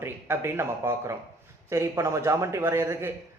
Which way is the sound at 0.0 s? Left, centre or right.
Right.